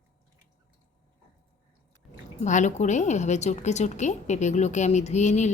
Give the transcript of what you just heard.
ভালো করে এভাবে চটকে চটকে পেঁপেগুলোকে আমি ধুয়ে নিলাম।